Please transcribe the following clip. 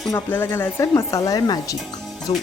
आपल्याला घालायचा आहे मसाला आहे मॅजिक, जो.